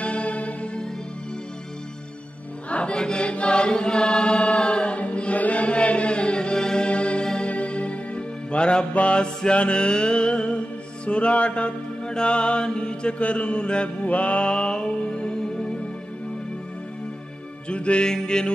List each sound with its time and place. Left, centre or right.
0.0 s music: left
2.7 s chant: left
7.2 s music: left
11.1 s mantra: left
17.6 s mantra: left